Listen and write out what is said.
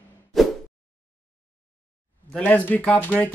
The last big upgrade